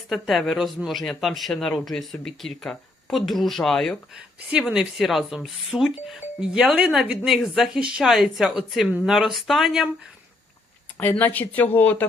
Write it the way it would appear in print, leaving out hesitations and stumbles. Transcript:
Статеве розмноження там ще народжує собі кілька подружайок. Всі вони всі разом суть. Ялина від них захищається оцим наростанням, значить, цього.